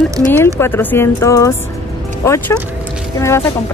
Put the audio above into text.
1408. ¿Qué me vas a comprar?